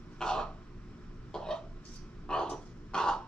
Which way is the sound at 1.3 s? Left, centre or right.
Centre.